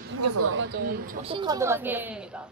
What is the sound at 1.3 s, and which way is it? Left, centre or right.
Speech, centre.